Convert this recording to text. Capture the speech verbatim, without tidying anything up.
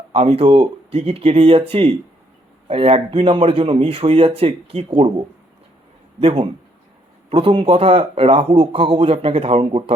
আমি তো টিকিট কেটে যাচ্ছি, এক দুই নম্বরের জন্য মিস হয়ে যাচ্ছে, কি করব? দেখুন, প্রথম কথা, রাহু রক্ষা কবচ আপনাকে ধারণ করতে হবে।